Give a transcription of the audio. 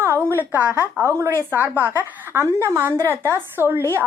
அவங்களுக்காக அவங்களுடைய சார்பாக அந்த மந்திரத்தை சொல்லி.